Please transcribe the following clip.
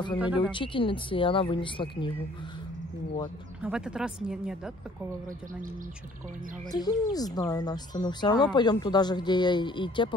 Фамилию учительницы, и она вынесла книгу. Вот. А в этот раз нет, да, такого вроде она ничего такого не говорила. Да я не знаю, Настя, но все равно пойдем туда же, где я и те.